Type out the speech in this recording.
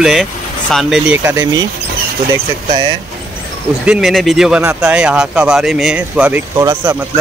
है सन valley academy, तो देख सकता है। उस दिन मैंने वीडियो बनाता है यहाँ का बारे में, तो अभी थोड़ा सा मतलब।